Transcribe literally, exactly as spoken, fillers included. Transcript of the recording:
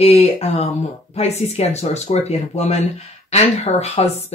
A um, Pisces, Cancer, Scorpion woman and her husband.